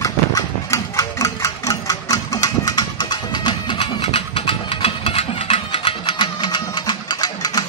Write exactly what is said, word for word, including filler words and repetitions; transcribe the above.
(no speech)